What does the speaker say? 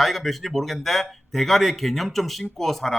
나이가 몇인지 모르겠는데 대가리에 개념 좀 심고 살아.